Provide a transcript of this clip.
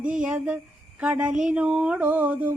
കടലിനോടോതും.